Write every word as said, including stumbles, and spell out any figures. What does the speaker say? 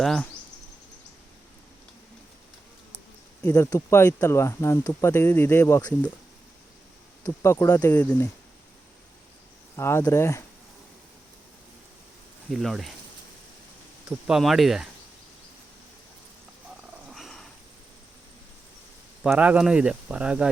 ಇದರ ತುಪ್ಪ ಇತ್ತಲ್ವ, ನಾನು ತುಪ್ಪ ತೆಗೆದಿದ್ದು ಇದೇ ಬಾಕ್ಸಿಂದು, ತುಪ್ಪ ಕೂಡ ತೆಗೆದಿದ್ದೀನಿ. ಆದರೆ ಇಲ್ಲಿ ನೋಡಿ, ತುಪ್ಪ ಮಾಡಿದೆ, ಪರಾಗನೂ ಇದೆ, ಪರಾಗ.